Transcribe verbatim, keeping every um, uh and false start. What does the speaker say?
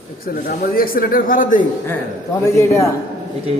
Escalator, আমরা যদি escalator ভাড়া দেই, হ্যাঁ। তখন এই যে এটা। এটাই।